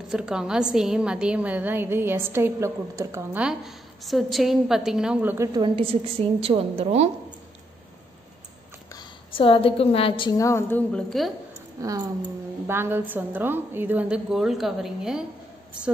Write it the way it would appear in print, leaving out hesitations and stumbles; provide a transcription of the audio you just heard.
கொடுத்துருக்காங்க. சேம் அதே மாதிரி தான் இது எஸ் டைப்பில் கொடுத்துருக்காங்க. ஸோ செயின் பார்த்தீங்கன்னா உங்களுக்கு 26 இன்ச் வந்துடும். ஸோ அதுக்கு மேட்சிங்காக வந்து உங்களுக்கு பேங்கிள்ஸ் வந்துடும். இது வந்து gold covering. So.